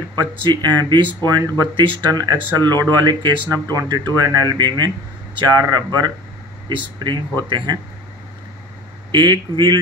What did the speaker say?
20.32 ton axle load वाले केसनब 22 NLB में 4 rubber spring होते हैं। एक व्हील।